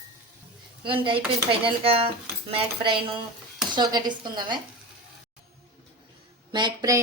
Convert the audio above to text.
ఇదిగోండి అయిపోయింది ఫైనల్గా మేక బ్రైను. స్టవ్ కట్టేసుకుందామే. మేక బ్రైన్.